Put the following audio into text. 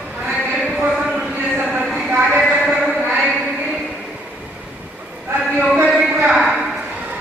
మన గెలుపు కోసం కృషి చేసిన ప్రతి కార్యకర్తకు, నాయకుడికి, ప్రతి ఒక్కరికి కూడా.